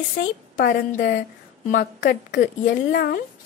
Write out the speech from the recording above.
பரந்த மக்கட்கு எல்லாம்.